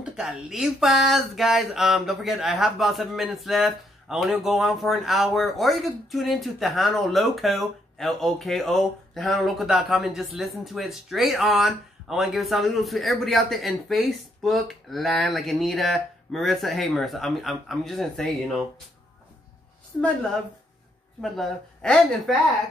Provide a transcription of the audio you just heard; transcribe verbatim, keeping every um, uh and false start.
Califas, guys. Um, don't forget, I have about seven minutes left. I only go on for an hour, or you could tune into Tejano Loko, L O K O, Tejano Loko dot com, and just listen to it straight on. I want to give a saludo to everybody out there in Facebook land, like Anita, Marissa. Hey, Marissa, I'm, I'm, I'm just gonna say, you know, it's my love, it's my love. And in fact,